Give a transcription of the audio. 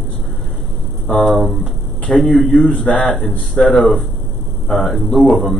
Can you use that instead of, in lieu of a